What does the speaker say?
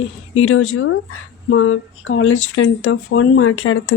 ఈరోజు మా కాలేజ్ ఫ్రెండ్తో ఫోన్ మాట్లాడుతున్నాను.